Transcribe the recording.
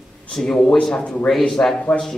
So you always have to raise that question.